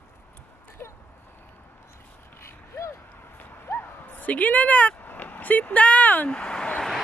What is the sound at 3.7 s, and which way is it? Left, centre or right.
Bow-wow, left.